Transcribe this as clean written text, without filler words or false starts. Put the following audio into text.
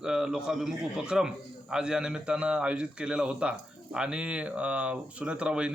लोकाभिमुख उपक्रम आज या निमित्तानं आयोजित केलेला होता आणि सुनेत्रा वहिनी.